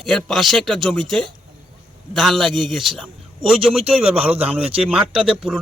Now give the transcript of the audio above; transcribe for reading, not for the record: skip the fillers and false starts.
এর পাশে একটা জমিতে ধান লাগিয়ে গিয়েছিলাম, ওই জমিতেও এবার ভালো ধান হয়েছে। এই মাঠটাতে পুরো।